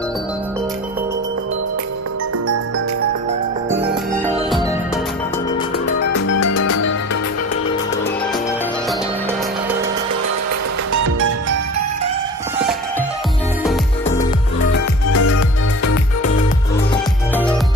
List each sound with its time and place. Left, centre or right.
3.9 s music: centre
5.9 s music: left
10.9 s music: right
14.7 s music: left
16.9 s music: centre